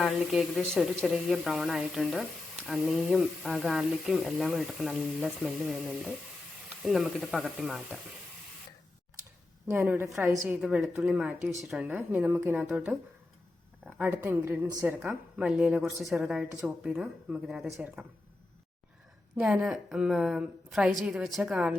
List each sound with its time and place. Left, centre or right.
0.0 s speech: centre
9.6 s a woman's voice: right
11.0 s a woman's voice: centre
11.9 s speech: right
12.7 s a woman's voice: centre
14.1 s a woman's voice: right
15.4 s a woman's voice: centre
19.4 s a woman's voice: centre